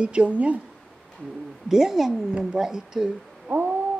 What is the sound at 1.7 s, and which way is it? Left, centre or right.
A woman's voice, centre.